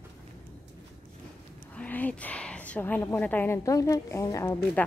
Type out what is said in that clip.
Alright. So, hanap muna tayo ng toilet and I'll be back.